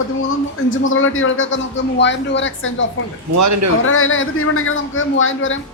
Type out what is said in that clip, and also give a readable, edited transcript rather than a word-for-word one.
33 inch മുതലുള്ള ടിവികൾക്കൊക്കെ നമുക്ക് 3000 രൂപ വരെ എക്സ്ചേഞ്ച് ഓഫർ ഉണ്ട്. 3000 രൂപ. അവരുടെ കയ്യിൽ ഏത് ടിവി ഉണ്ടെങ്കിലും നമുക്ക് 3000 രൂപ വരെ.